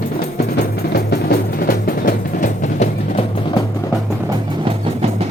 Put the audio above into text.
(no speech)